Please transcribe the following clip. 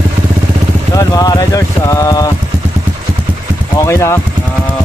Yun mga riders, okay na.